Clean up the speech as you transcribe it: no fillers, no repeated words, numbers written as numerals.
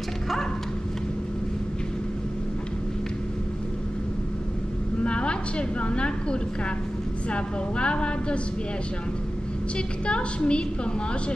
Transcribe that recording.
To cut. Mała czerwona kurka zawołała do zwierząt. Czy ktoś mi pomoże?